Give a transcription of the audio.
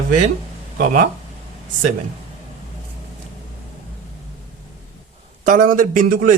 7, 7। তাহলে আমাদের বিন্দুগুলো